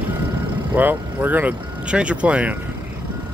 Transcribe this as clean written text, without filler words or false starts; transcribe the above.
Well, we're going to change the plan.